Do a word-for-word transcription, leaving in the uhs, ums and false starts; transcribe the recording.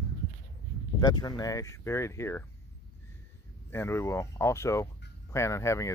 Veteran Nash buried here. And we will also plan on having